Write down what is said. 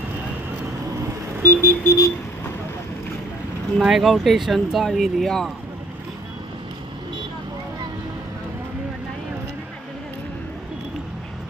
Naigaon स्टेशनचा area.